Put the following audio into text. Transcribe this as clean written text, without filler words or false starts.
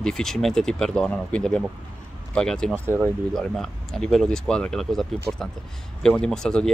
Difficilmente ti perdonano, quindi abbiamo pagato i nostri errori individuali, ma a livello di squadra, che è la cosa più importante, abbiamo dimostrato di